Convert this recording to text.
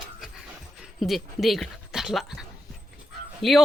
दे दे इकडं धरला. लिओ.